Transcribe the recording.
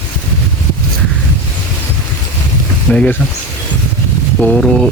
Ayan guys, oh. Puro.